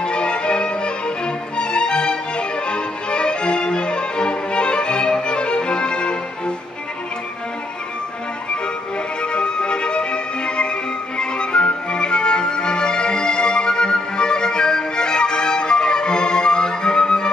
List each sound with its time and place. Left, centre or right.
0.0 s violin: left
9.2 s music: left